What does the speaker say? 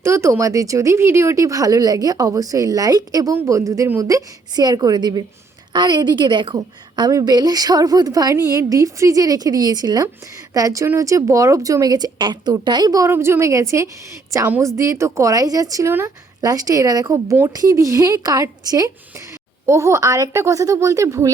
তো তোমাদের যদি ভিডিওটি ভালো লাগে অবশ্যই লাইক এবং বন্ধুদের মধ্যে শেয়ার করে দিবে। আর এদিকে দেখো, আমি বেলের শরবত বানিয়ে ডিপ ফ্রিজে রেখে দিয়েছিলাম, তার জন্য হচ্ছে বরফ জমে গেছে, এতটাই বরফ জমে গেছে চামচ দিয়ে তো করাই যাচ্ছিল না। লাস্টে এরা দেখো বঁটি দিয়ে কাটছে। ওহো, আর একটা কথা তো বলতে ভুলে।